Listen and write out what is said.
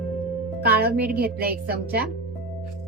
काळं मीठ घेतलं 1 चमचा.